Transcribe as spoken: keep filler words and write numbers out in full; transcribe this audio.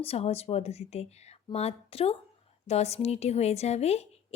সহজ পদ্ধতিতে, মাত্র দশ মিনিটে হয়ে যাবে।